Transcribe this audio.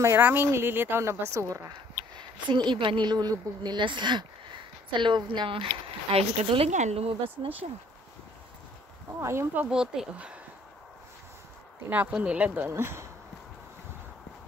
May raming lilitaw na basura. Kasing iba nilulubog nila sa loob ng, ay, katulad niyan, lumabas na siya. Oh, ayun pa bote, oh. Tinapon nila doon.